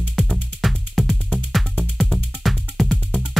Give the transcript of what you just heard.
(no speech)